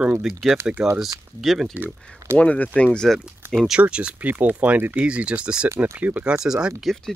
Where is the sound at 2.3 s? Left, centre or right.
Left.